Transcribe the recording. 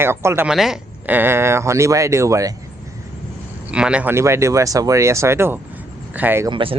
অকল তাৰমানে শনিবাৰে দেওবাৰে, মানে শনিবাৰে দেওবাৰে চবৰে ৰেষ্ট হয়তো খাই, গম পাইছেনে?